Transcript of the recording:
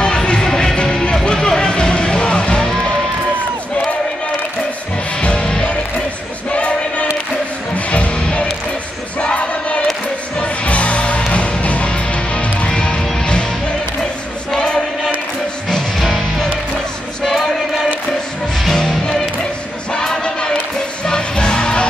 See some hands up in the air. Put your hands up with me. Come on. Merry Christmas, Merry, Merry Christmas. Merry Christmas, Merry, Merry Christmas. Merry Christmas, have a Merry Christmas. Merry Christmas, Merry, Merry Christmas. Merry Christmas, Merry, Merry Christmas. Merry Christmas, have a Merry Christmas.